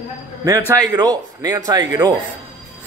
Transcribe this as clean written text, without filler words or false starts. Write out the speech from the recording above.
Now take it off. Now take it off.